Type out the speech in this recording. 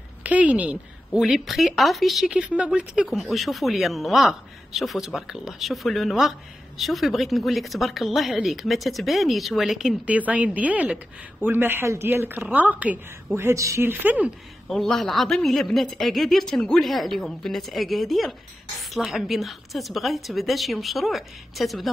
كاينين و les prix affichés كيف ما قلت لكم. وشوفوا لي ال noir، شوفوا تبارك الله، شوفوا le noir. شوفي بغيت نقول لك تبارك الله عليك، ما تتبانيش ولكن ال design ديالك والمحل ديالك الراقي وهذا الشيء الفن، والله العظيم الا بنات اكادير تنقولها عليهم، بنات اكادير الصلاح بين نهار تتبغي تبدا شي مشروع تتبدا.